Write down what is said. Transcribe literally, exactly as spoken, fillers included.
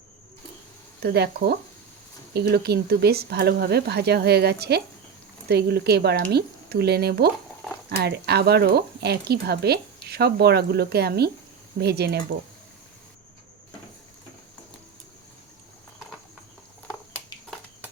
তো দেখো, এগুলো কিন্তু বেশ ভালোভাবে ভাজা হয়ে গেছে। তো এগুলোকে এবার আমি তুলে নেব আর আবারও একইভাবে সব বড়াগুলোকে আমি ভেজে নেব।